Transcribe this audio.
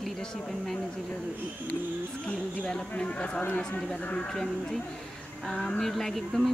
Leadership and managerial skill development plus organization development training चाहिँ मेरो लागि एकदमै।